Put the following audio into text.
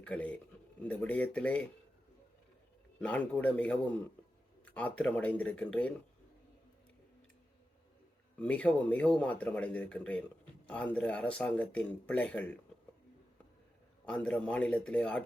இந்த விடயத்திலே நான் கூட மிகவும் ஆத்திரமடைந்திருக்கின்றேன். மிகவும் மிகவும் ஆத்திரமடைந்திருக்கின்றேன். ஆந்திர அரசாங்கத்தின் பிழைகள், ஆந்திர மாநிலத்திலே.